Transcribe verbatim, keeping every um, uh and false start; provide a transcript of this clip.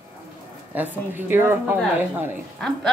That's some pure homemade honey. I'm,